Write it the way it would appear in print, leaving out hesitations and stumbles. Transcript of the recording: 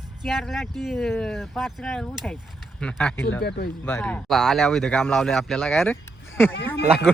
4ला ती 5ला उठायचं. नाही, भारी. आल्या इथं काम लावलंय आपल्याला काय रे. लागून.